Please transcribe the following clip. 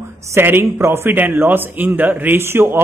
sharing profit and loss in the ratio.